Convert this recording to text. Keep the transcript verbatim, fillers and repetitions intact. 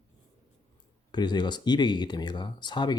그래서 얘가 이백이기 때문에 얘가 사백이.